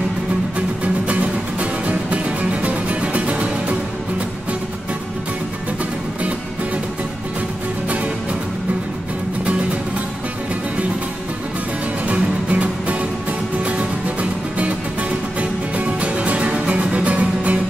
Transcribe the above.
(no speech)